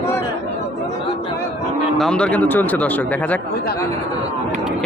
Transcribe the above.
দাম দর কিন্তু চলছে দর্শক, দেখা যাক।